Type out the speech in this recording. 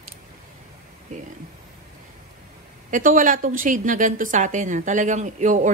Ayan. Ito wala tong shade na ganito sa atin ha. Talagang i-order.